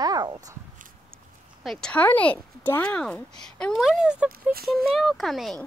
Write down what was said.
Loud. Like, turn it down. And when is the freaking mail coming?